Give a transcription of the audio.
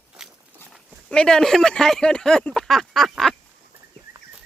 ไม่เดินขึ้นบันไดก็เดินป่า